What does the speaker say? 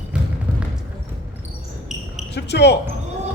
10초.